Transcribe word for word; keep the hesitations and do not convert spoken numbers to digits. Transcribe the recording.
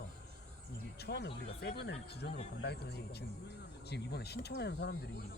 이게 처음에 우리가 세븐을 주전으로 간다 했더니 지금 지금 이번에 신청하는 사람들이.